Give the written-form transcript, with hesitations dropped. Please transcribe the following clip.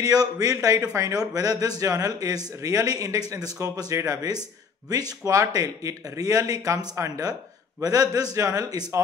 Video, we'll try to find out whether this journal is really indexed in the Scopus database, which quartile it really comes under, whether this journal is